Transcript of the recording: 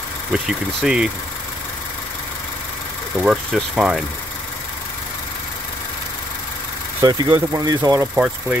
Which you can see, it works just fine. So if you go to one of these auto parts places,